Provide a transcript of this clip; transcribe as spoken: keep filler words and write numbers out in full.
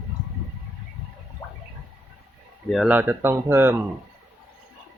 เดี๋ยวเราจะต้องเพิ่ม